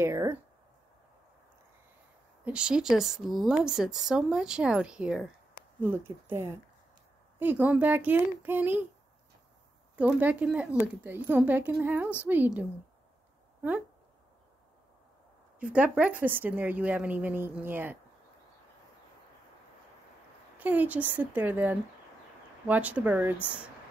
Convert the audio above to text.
There. But she just loves it so much out here. Look at that. Are you going back in, Penny? Going back in that? Look at that. You going back in the house? What are you doing? Huh? You've got breakfast in there you haven't even eaten yet. Okay, just sit there then. Watch the birds.